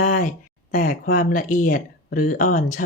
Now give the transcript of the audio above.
แต่ความละเอียดหรืออ่อน